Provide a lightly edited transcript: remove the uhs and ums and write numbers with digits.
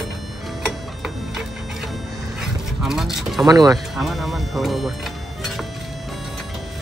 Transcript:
Aman. Aman Mas? Aman, aman. Oh, aman.